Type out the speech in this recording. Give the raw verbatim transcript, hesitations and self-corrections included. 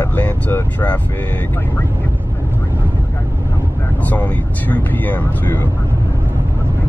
Atlanta traffic. It's only two P M too.